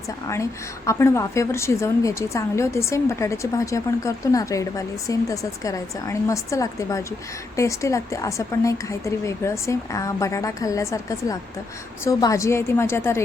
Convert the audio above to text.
आणि आपण वाफेवर शिजवून घ्यायची, चांगली होते. सेम बटाट्याची भाजी आपण करतो ना रेडवाली, सेम तसंच करायचं आणि मस्त लागते भाजी, टेस्टी लागते. असं पण नाही काहीतरी वेगळं, सेम बटाटा खाल्ल्यासारखंच लागतं. सो भाजी आहे ती माझी आता.